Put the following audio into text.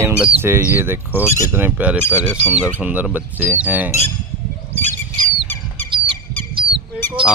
बच्चे ये देखो कितने प्यारे प्यारे सुंदर सुंदर बच्चे हैं।